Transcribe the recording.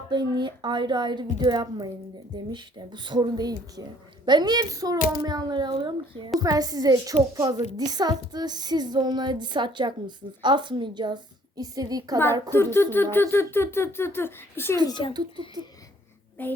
Niye ayrı ayrı video yapmayın demiş de bu soru değil ki. Ben niye hep soru olmayanları alıyorum ki? Bu sefer size çok fazla diss attı. Siz de onlara diss atacak mısınız? Atmayacağız. İstediği kadar Bak dur dur dur kudursunlar. dur dur dur dur dur dur. Bir şey diyeceğim. Tut tut tut.